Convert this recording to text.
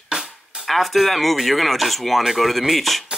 After that movie, you're gonna just want to go to the beach.